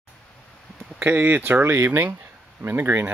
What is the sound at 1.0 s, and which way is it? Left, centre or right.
Speech, right.